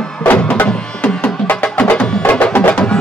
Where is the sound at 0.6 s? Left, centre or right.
Left.